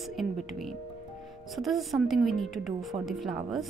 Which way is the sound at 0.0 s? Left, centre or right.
Centre.